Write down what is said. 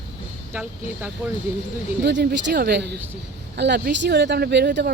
কালকে তারপরের দিন, দুই দিন। দুই দিন বৃষ্টি হবে। বৃষ্টি। আল্লাহ, বৃষ্টি হলে তো আমরা বের হইতে পারবো।